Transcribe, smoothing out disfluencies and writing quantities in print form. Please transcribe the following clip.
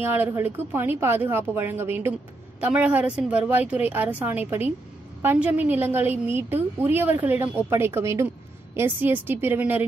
பணியாளர்களுக்கு பணி பாதுகாப்பு வழங்க வேண்டும். தமிழக அரசின் வருவாய்த்துறை அரசாணைப்படி பஞ்சமி நிலங்களை மீட்டு உரியவர்களிடம் ஒப்படைக்க வேண்டும். SC/ST பிரிவினரின்.